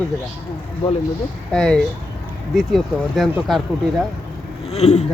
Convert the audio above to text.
বলেন দাদু। এই দ্বিতীয়ত দেন তো কার কুটিরা।